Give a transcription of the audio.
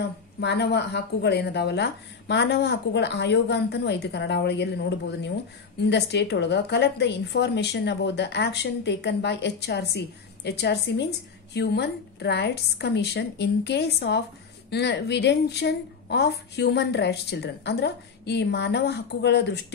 ಮಾನವ ಹಕ್ಕುಗಳು ಏನದಾವಲ್ಲ, ಮಾನವ ಹಕ್ಕುಗಳ ಆಯೋಗ ಅಂತಾನೂ ಐತಿ ಕನ್ನಡ ಒಳಗೆ, ಎಲ್ಲಿ ನೋಡಬಹುದು ನೀವು. In the state ಒಳಗ collect the information about the action taken by HRC. HRC means Human Rights Commission in case of violation of human rights children. ಅಂದ್ರ ಈ ಮಾನವ ಹಕ್ಕುಗಳ ದೃಷ್ಟಿ.